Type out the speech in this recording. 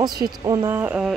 Ensuite, on a